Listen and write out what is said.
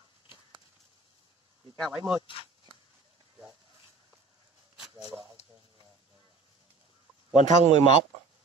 Chiều cao 70. Hoành thân 11.